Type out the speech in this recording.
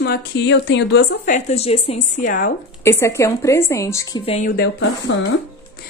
Aqui eu tenho duas ofertas de essencial. Esse aqui é um presente que vem o Del Parfum.